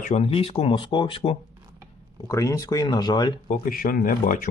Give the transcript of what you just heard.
Англійську, московську, української, на жаль, поки що не бачу.